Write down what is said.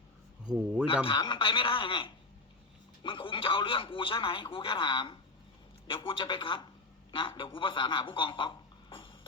โอ้โห หลัก ดำ ฐานมันไปไม่ได้ไง มึงคุมจะเอาเรื่องกูใช่ไหมกูแค่ถาม เดี๋ยวกูจะไปคัดนะ เดี๋ยวกูประสานหาผู้กองป๊อก